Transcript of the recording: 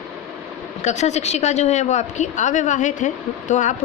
कक्षा शिक्षिका जो है वो आपकी अविवाहित है, तो आप